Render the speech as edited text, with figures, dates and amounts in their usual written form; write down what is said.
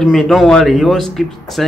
Me, don't worry. He always keeps saying.